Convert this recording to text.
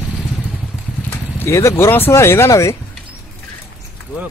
ఏదో గుర్రం వస్తుందా ఏదన్నా అది?